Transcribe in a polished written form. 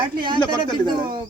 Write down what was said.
ಇಲ್ಲ, ಪಕ್ಕದಲ್ಲಿದ್ದಾಳೆ.